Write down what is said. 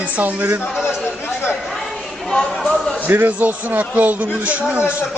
İnsanların biraz olsun haklı olduğumu düşünüyor musun?